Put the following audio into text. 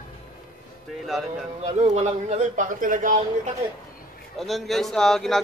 Ito yung ilalim yan. Ano, walang ano, bakit talaga ang itak eh. Ano yun guys, ginagawa.